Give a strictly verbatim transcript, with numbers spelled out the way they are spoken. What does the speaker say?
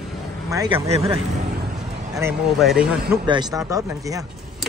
Máy gầm êm hết rồi. Anh em mua về đi thôi, nút đề start nè anh chị ha.